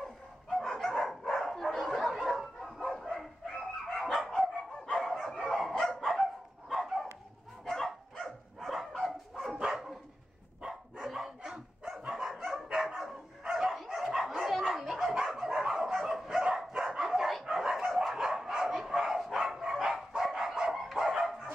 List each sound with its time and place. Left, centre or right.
0.6 s dog: centre
5.2 s bow-wow: centre
5.9 s dog: centre
7.6 s dog: centre
11.1 s dog: centre
12.3 s dog: centre
12.8 s dog: centre